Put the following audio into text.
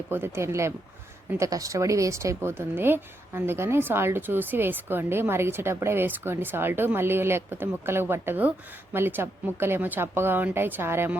అయిపోతే తినలేము, అంత కష్టపడి వేస్ట్ అయిపోతుంది. అందుకని సాల్ట్ చూసి వేసుకోండి, మరిగించేటప్పుడే వేసుకోండి సాల్ట్. మళ్ళీ లేకపోతే ముక్కలకు పట్టదు, మళ్ళీ ముక్కలేమో చప్పగా ఉంటాయి, చారేమో.